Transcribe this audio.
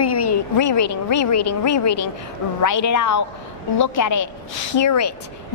Rereading, rereading, rereading, write it out, look at it, hear it.